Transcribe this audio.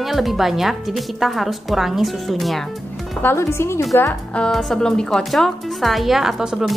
Lebih banyak, jadi kita harus kurangi susunya. Lalu di sini juga sebelum dikocok, saya atau sebelum